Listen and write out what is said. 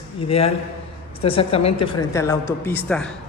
Ideal, está exactamente frente a la autopista.